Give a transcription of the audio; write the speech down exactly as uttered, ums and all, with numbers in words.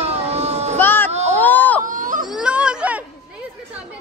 One. Oh, loser.